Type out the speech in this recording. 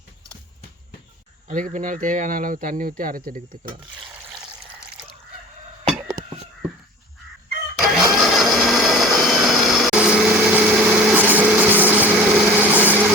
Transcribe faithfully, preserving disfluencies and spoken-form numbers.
அதுக்கு பின்னால் தேவையான அளவு தண்ணி ஊற்றி அரைச்சி எடுத்துக்கலாம்.